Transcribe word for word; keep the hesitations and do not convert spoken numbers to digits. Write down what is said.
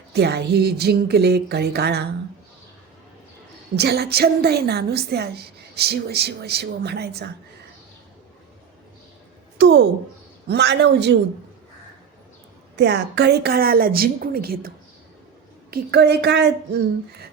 त्याही जिंकले कळीकाळा. ज्याला छंद आहे ना नुसत्या शिव शिव शिव म्हणायचा, तो मानव जीव त्या कळीकाळाला जिंकून घेतो. की कळीकाळ.